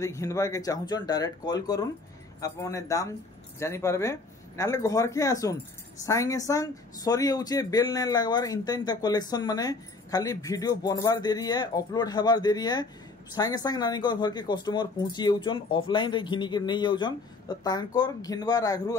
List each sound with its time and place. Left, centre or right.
0.0 s speech: centre